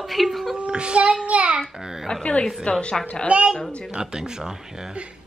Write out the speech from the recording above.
People. All right, I feel like it's still a shock to us though too. I think so, yeah.